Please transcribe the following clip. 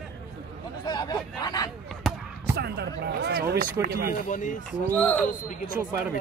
शानदार प्रयास। 24 कोटीको चोकबाट।